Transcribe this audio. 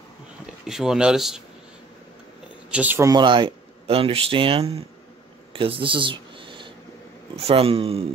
If you will notice, just from what I understand, because this is from